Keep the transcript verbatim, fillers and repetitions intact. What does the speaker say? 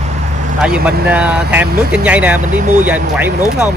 Tại vì mình thèm nước chanh dây nè, mình đi mua về mình quậy mình uống không.